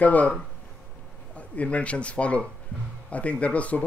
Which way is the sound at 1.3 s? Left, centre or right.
Left.